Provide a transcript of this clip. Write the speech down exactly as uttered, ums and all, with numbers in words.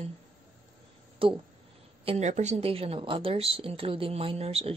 Two. In representation of others, including minors or